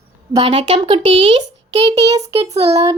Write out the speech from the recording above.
வணக்கம் குட்டீஸ், KTS kids learn.